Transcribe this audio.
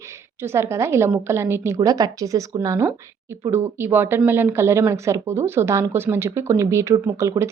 చూసారు కదా, ఇలా ముక్కలన్నిటిని కూడా కట్ చేసేసుకున్నాను. ఇప్పుడు ఈ వాటర్ మెలన్ కలరే మనకు సరిపోదు. సో దానికోసం అని చెప్పి కొన్ని బీట్రూట్ ముక్కలు కూడా.